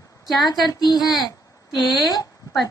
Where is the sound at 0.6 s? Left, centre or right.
Left.